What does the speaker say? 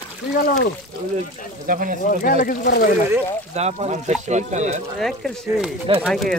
কি গেল? গেলে কিছু করা যাবে না।